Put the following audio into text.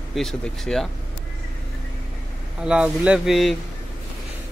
Πίσω δεξιά. Αλλά δουλεύει.